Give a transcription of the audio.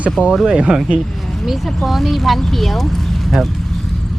สปอร์ด้วยอย่างนี้ มีสปอร์นี่พันธุ์เขียว ครับ